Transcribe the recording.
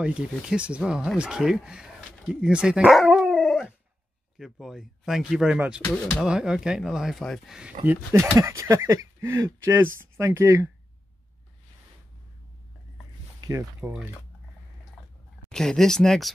Oh, he gave you a kiss as well. That was cute. You can say thank you. Good boy. Thank you very much. Oh, another, okay, another high five. Okay. Cheers. Thank you. Good boy. Okay, this next